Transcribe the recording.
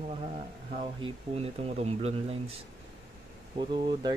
Makahipo nitong Romblon lines. Puro dark.